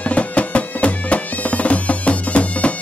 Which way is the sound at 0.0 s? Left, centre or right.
Left.